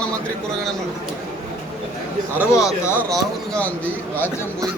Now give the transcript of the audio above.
ప్రధానమంత్రి కులగణన ఒప్పుకోలేదు. తర్వాత రాహుల్ గాంధీ రాజ్యం పోయిన.